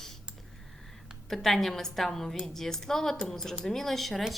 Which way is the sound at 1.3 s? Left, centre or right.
Centre.